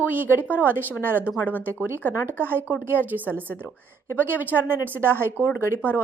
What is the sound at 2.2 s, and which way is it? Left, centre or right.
Speech, right.